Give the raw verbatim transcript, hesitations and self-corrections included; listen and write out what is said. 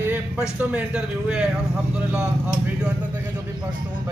ये पश्तो में इंटरव्यू है अल्हम्दुलिल्लाह। आप वीडियो अंत तक जो भी पश्तून।